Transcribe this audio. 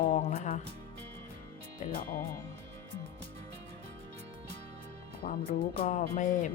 องนะคะ เป็นละออง ความรู้ก็ไม่